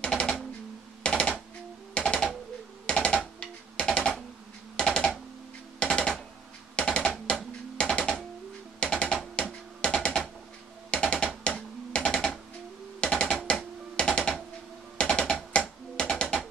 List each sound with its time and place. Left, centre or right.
0.0 s a sound: centre
2.0 s typewriter: centre
3.2 s music: centre
4.7 s typing: centre
5.8 s music: centre
9.3 s a sound: left
10.9 s music: centre
11.4 s typing: left
13.0 s music: centre
13.5 s a sound: centre
15.0 s music: centre
15.5 s typing: left
16.1 s music: centre